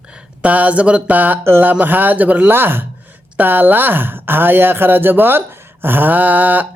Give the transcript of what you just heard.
তা জবর তা, লাম হা জবর লাহ, তালাহ, হা ইয়া খারা জবর হা।